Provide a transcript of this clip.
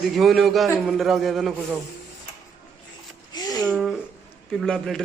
घेऊन येऊ का? मी म्हणलं राहू दे आता, नको जाऊ. पिल्लूला आपल्या.